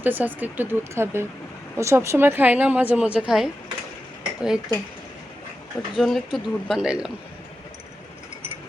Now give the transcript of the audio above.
আজকে একটু দুধ খাবে, ও সবসময় খায় না, মাঝে মাঝে খায়। তো এই তো ওর জন্য একটু দুধ বানাইলাম।